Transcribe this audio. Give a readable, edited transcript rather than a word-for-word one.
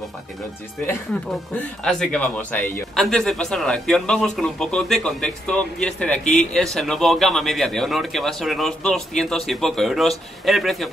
Fácil, ¿no el chiste? Un poco. Así que vamos a ello. Antes de pasar a la acción, vamos con un poco de contexto. Y este de aquí es el nuevo gama media de Honor, que va sobre los 200 y poco euros. El precio